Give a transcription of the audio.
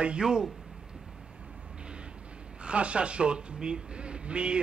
היו חששות.